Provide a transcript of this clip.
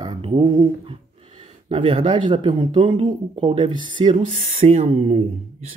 Na verdade, está perguntando qual deve ser o seno. Isso.